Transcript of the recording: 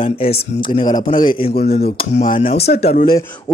S Mcineka laphana-ke enkundleni zokuxhumana usedalule.